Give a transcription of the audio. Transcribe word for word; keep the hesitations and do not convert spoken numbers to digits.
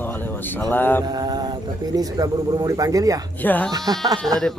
Alaihi Wasallam. Nah, tapi ini sudah buru-buru mau dipanggil ya? Ya, sudah.